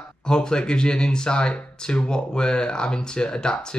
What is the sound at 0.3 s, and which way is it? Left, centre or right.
Speech, centre.